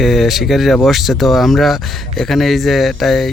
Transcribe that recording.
শিকারীরা বসছে। তো আমরা এখানে এই যে।